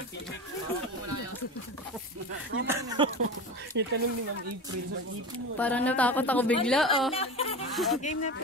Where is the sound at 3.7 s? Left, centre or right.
Right.